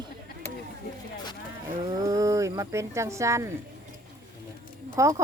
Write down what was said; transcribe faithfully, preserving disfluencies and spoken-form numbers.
เอ้ยมาเป็นจังสั้น ขอ